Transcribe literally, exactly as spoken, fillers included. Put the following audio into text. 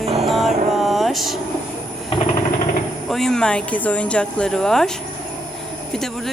Oyunlar var. Oyun merkezi oyuncakları var. Bir de burada.